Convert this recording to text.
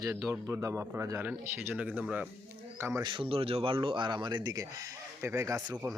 যে দ্রব্য দাম আপনারা জানেন, সেই জন্য কিন্তু আমরা কামারের সৌন্দর্য বাড়লো। আর আমার এদিকে পেঁপে গাছ রোপণ।